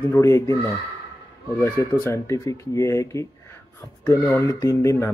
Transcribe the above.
दिन थोड़ी एक दिन नहाओ। और वैसे तो साइंटिफिक ये है कि हफ्ते में ओनली 3 दिन नहाना।